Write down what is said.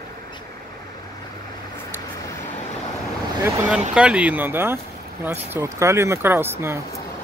Это, наверное, калина, да? Растет. Калина красная.